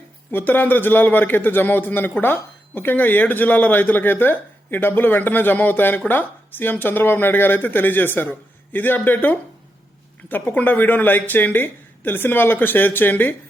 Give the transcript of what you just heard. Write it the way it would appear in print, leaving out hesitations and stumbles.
ఉత్తరాంధ్ర జిల్లాల వారికి అయితే జమ అవుతుందని కూడా, ముఖ్యంగా 7 జిల్లాల రైతులకైతే ఈ డబ్బులు వెంటనే జమ అవుతాయని కూడా సీఎం చంద్రబాబు నాయుడు గారు అయితే తెలియజేశారు. ఇది అప్డేటు. తప్పకుండా వీడియోను లైక్ చేయండి, తెలిసిన వాళ్లకు షేర్ చేయండి.